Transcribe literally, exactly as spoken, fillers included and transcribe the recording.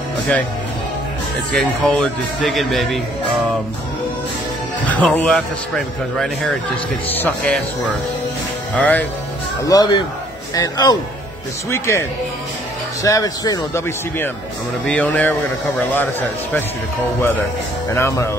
Okay? It's getting colder. Just dig in, baby. Um, we'll have to spray because right in here it just gets suck ass worse. All right? I love you. And oh, this weekend, Savage Stream on W C B M. I'm gonna be on there. We're gonna cover a lot of stuff, especially the cold weather. And I'm gonna